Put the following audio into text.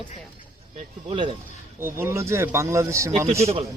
একটু বলে দেন। ও বললো যে বাংলাদেশের মানুষ।